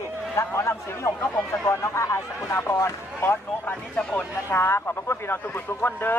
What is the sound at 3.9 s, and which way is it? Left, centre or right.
Speech, centre.